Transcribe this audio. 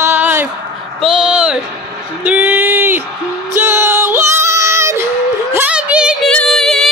5, 4, 3, 2, 1. Happy New Year!